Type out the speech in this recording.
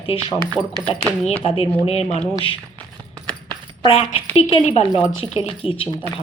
সম্পর্কটাকে নিয়ে তাদের মনের মানুষ প্র্যাকটিক্যালি বা লজিক্যালি কী চিন্তা।